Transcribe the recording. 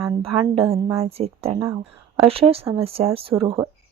भांडण, मानसिक तणाव अशा समस्या सुरू होत.